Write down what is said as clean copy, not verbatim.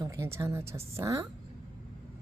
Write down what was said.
좀 괜찮아졌어?